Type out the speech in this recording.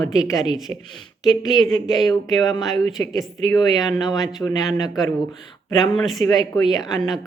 અધિકારી છે. કેટલીય જગ્યાએ એવું કહેવામાં આવ્યું છે કે સ્ત્રીઓએ આ ન વાંચવું ને આ ન કરવું, બ્રાહ્મણ સિવાય કોઈએ આ ન.